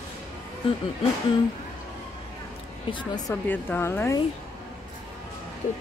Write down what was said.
Idźmy sobie dalej.